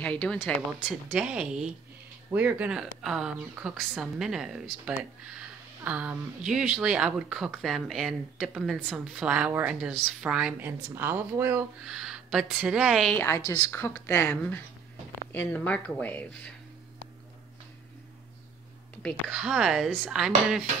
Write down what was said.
How you doing today? Well, today we're gonna cook some minnows, but usually I would cook them and dip them in some flour and just fry them in some olive oil. But today I just cooked them in the microwave because I'm going to